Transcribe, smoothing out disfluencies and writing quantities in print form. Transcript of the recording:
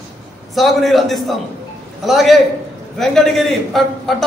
సాగునీరు అందిస్తాము. అలాగే వెంకటగిరి పట్టణ.